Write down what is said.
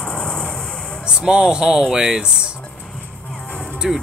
Small hallways. Dude,